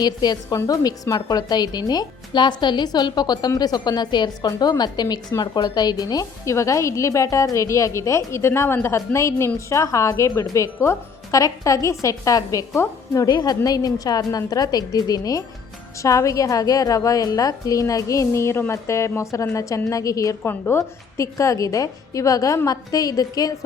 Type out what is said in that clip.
ನೀರು ಸೇರಿಸ್ಕೊಂಡು ಮಿಕ್ಸ್ ಮಾಡ್ಕೊಳ್ತಾ ಇದ್ದೀನಿ. ಲಾಸ್ಟಲ್ಲಿ ಸ್ವಲ್ಪ ಕೊತ್ತಂಬರಿ ಸೊಪ್ಪನ್ನು ಸೇರಿಸ್ಕೊಂಡು ಮತ್ತೆ ಮಿಕ್ಸ್ ಮಾಡ್ಕೊಳ್ತಾ ಇದ್ದೀನಿ. ಇವಾಗ ಇಡ್ಲಿ ಬ್ಯಾಟರ್ ರೆಡಿಯಾಗಿದೆ. ಇದನ್ನು ಒಂದು 15 ನಿಮಿಷ ಹಾಗೆ ಬಿಡಬೇಕು, ಕರೆಕ್ಟಾಗಿ ಸೆಟ್ ಆಗಬೇಕು. ನೋಡಿ, 15 ನಿಮಿಷ ಆದ ನಂತರ ತೆಗೆದಿದ್ದೀನಿ. ಶಾವಿಗೆ ಹಾಗೆ ರವೆ ಎಲ್ಲ ಕ್ಲೀನಾಗಿ ನೀರು ಮತ್ತು ಮೊಸರನ್ನು ಚೆನ್ನಾಗಿ ಹೀರ್ಕೊಂಡು ತಿಕ್ಕಾಗಿದೆ. ಇವಾಗ ಮತ್ತೆ ಇದಕ್ಕೆ.